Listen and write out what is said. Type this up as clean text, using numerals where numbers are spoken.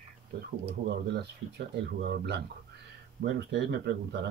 Entonces jugó el jugador de las fichas, el jugador blanco. Bueno, ustedes me preguntarán.